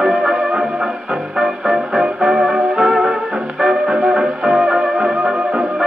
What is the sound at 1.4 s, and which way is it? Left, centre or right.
Music, centre.